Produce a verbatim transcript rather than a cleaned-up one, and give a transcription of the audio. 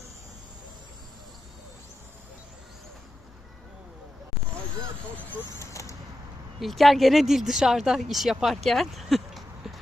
İlker gene dil dışarıda iş yaparken.